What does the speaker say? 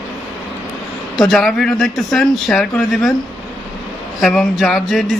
তো যারা ভিডিও দেখতেছেন শেয়ার করে দিবেন এবং যার যে।